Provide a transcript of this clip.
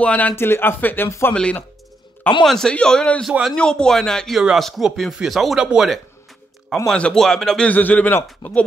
One until it affect them family, you know. A man say, yo, you know this one new boy in that area screw up in face. How the boy there? A man say, boy, I'm in a business with him, you know. I go.